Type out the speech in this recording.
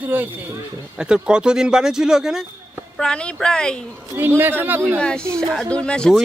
এত কতদিন পানি ছিল ওখানে? প্রাণী প্রায় 2 মাস। 2 মাস।